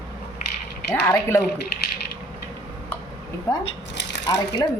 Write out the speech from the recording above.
ஏன்னா அரை கிலோவுக்கு. இப்போ அரை கிலோ.